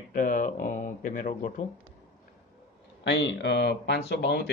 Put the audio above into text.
કેમેરો ગોઠવું. અહીં 572.